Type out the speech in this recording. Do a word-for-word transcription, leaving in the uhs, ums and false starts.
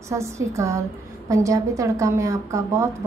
सत श्री अकाल। पंजाबी तड़का में आपका बहुत।